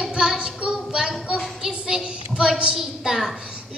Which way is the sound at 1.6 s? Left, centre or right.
Centre.